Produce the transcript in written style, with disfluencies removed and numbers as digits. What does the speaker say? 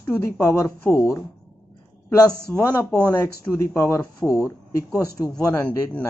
To the power 4 plus 1 upon x to the power 4 equals to 109।